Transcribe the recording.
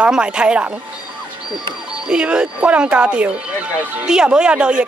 人嘛会杀人，你欲我人咬著，你也无遐落药。